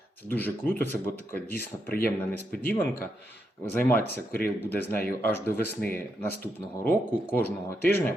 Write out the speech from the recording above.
Це дуже круто, це буде така дійсно приємна несподіванка. Займатися Кирил буде з нею аж до весни наступного року, кожного тижня.